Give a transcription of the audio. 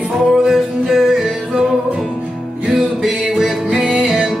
Before this day is over, you'll be with me in